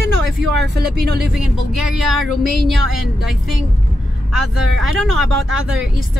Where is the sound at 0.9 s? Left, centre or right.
Right.